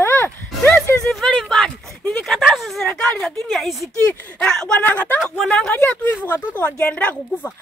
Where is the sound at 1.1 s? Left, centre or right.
Centre.